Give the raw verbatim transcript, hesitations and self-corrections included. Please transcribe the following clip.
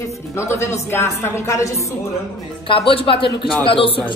Refri. Não tô vendo os gás, tá com cara de suco. Morango mesmo. Acabou de bater no liquidificador o suco de